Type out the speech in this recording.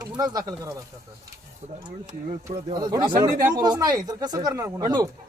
गुन्हाच दाखल करावा लागतो आपल्याला. थोडी संधी द्या. प्रूफच नाही तर कसं करणार गुन्हा? बंडू.